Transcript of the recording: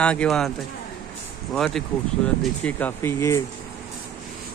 यहाँ के वहाँ तक बहुत ही खूबसूरत। देखिए काफ़ी ये।